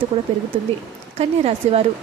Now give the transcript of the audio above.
కూడా పెరుగుతుంది. కన్యా రాశివారు.